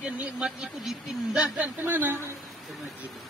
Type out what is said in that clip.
Nikmat itu dipindahkan kemana? Ke Madinah.